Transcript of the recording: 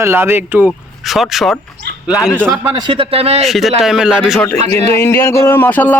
লাভে একটু short short, লাভি শর্ট মানে শীতের টাইমে। শীতের টাইমে লাভি শর্ট, কিন্তু ইন্ডিয়ান গরু মাশাআল্লাহ।